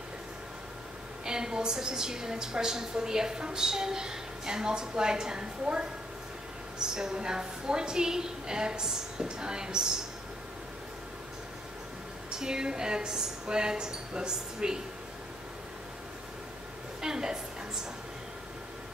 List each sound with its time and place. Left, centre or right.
1.2 s a woman's voice: centre
12.3 s a woman's voice: centre
17.0 s a woman's voice: centre